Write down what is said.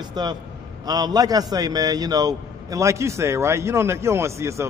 Stuff. Like I say, man, you know, and like you say, right? You don't want to see yourself.